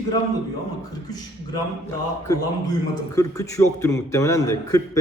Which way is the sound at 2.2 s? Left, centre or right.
Centre.